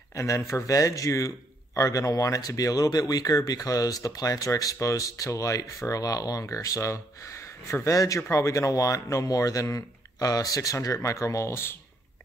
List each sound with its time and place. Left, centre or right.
0.1 s speech: left